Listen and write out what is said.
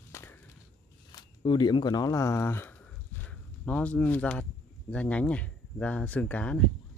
Ưu điểm của nó là nó ra nhánh này, ra xương cá này.